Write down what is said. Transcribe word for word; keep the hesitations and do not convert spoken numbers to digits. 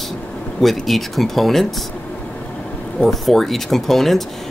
With each component, or for each component.